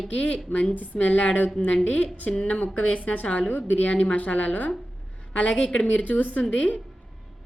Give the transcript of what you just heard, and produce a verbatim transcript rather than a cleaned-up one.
మంచి smell add అవుతుందండి. చిన్న ముక్క వేసినా చాలు బిర్యానీ మసాలాలో. అలాగే ఇక్కడ మీరు చూస్తుంది.